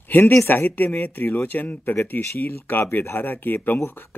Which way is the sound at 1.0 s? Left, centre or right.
Left.